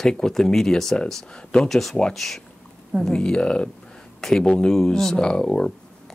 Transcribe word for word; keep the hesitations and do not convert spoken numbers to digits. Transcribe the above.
Take what the media says. Don't just watch the uh, cable news uh, or.